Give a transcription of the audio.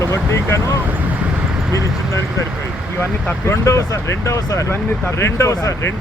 వడ్డీకను మీరు ఇచ్చిన దానికి సరిపోయింది. ఇవన్నీ రెండవసారి ఇవన్నీ మీరు రెండవసారి.